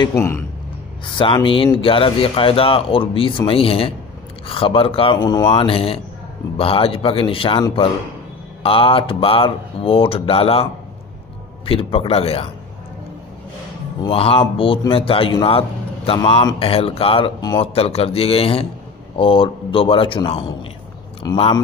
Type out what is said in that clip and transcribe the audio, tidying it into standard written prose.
सामीन, 11 ज़ीक़ायदा और 20 मई है। ख़बर का उन्वान है, भाजपा के निशान पर 8 बार वोट डाला फिर पकड़ा गया। वहाँ बूथ में तय्युनात तमाम अहलकार मुअत्तल कर दिए गए हैं और दोबारा चुनाव होंगे। मामला।